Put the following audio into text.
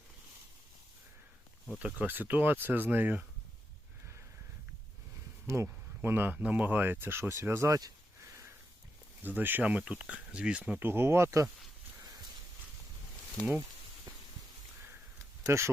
Отака ситуація з нею. Ну, вона намагається щось в'язати. З дощами тут, звісно, туговато. Ну, те, що